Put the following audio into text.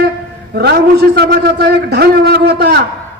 रामोशी समाजाचा एक ढाणे वाघ होता.